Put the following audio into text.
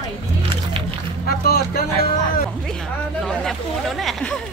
กอดกันเลย น้องเนี่ยพูดแล้วแหละ